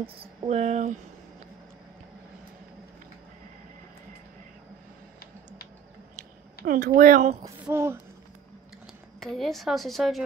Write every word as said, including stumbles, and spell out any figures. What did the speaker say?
Well, and well for. Okay, this house is so.